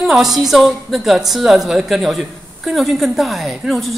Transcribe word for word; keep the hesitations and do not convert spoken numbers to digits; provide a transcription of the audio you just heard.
毛吸收那个吃了所谓根瘤菌，根瘤菌更大哎，根瘤菌。